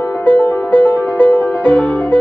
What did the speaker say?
(no speech)